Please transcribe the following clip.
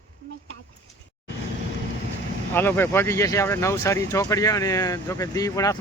હાલો ભાઈ, પહોંચી ગયા છે આપણે નવસારી ચોકડીએ અને જો કે દી પણ હાથમાં.